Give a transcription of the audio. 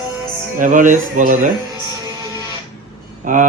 Average বলা যায়।